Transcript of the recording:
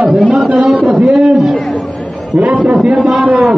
Se mata otros 100. Otros 100 varos.